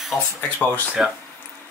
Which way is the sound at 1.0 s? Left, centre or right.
Centre.